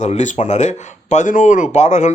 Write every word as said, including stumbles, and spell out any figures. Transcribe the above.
Release பண்ணார். பதினோரு பாடல்கள்.